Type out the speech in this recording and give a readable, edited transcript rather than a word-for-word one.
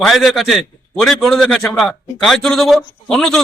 ভাইদের কাছে, গরিব বোনদের কাছে আমরা কাজ তুলে দেবো, অন্ন তুলে।